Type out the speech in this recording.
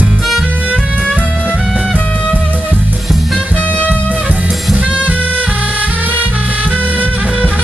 (no speech)